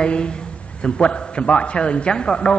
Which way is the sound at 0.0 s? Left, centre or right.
Left.